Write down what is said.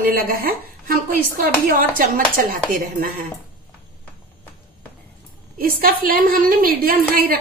लगा है, हमको इसको अभी और चम्मच चलाते रहना है। इसका फ्लेम हमने मीडियम हाई।